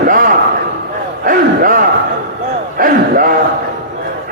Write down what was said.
আল্লাহ আল্লাহ আল্লাহ।